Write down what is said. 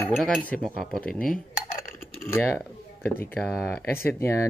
Menggunakan si Mokapot ini, dia ketika acidnya